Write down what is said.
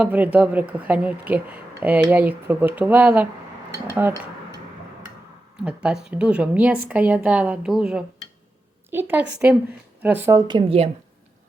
Добре, добре, коханютки, я їх приготувала. От. От, бачите, дуже м'яска я дала, дуже. І так з тим розсолком їм.